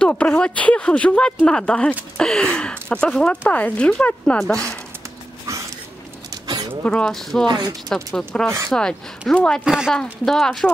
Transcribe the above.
Что, проглотил? Жевать надо. А то глотает, жевать надо. Красавец такой, красавец. Жевать надо. Да, что?